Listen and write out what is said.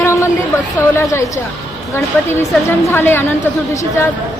घरामध्ये बसवल्या जायच्या. गणपती विसर्जन झाले, अनंत चतुर्दशीच्या.